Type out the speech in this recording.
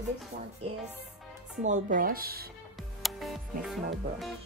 This one is small brush. My small brush.